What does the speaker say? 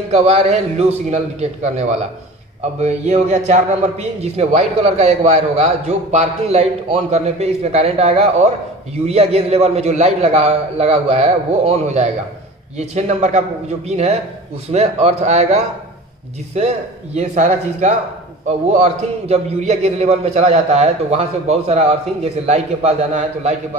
का वायर है low signal detect करने वाला। अब ये हो गया 4 नंबर पिन, जिसमें व्हाइट कलर का एक वायर होगा जो parking light on करने पे इसमें करंट आएगा और urea gauge level में जो लाइट लगा हुआ है वो ऑन हो जाएगा। ये 6 नंबर का जो पिन है उसमें अर्थ आएगा, जिससे ये सारा चीज़ का वो अर्थिंग जब urea gauge level में चला जाता है तो वहाँ से बहुत सारा अर्थिंग, जैसे लाइट के पास जाना है तो लाइट के पास।